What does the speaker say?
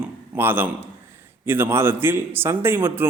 மாதம். இந்த மாதத்தில் சண்டை மற்றும்